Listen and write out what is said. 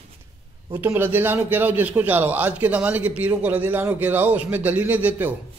वो तुम रज़ियल्लाहु अन्हु कह रहा हो जिसको चाह रहा हो, आज के ज़माने के पीरों को रज़ियल्लाहु अन्हु कह रहा हो, उसमें दलीलें देते हो।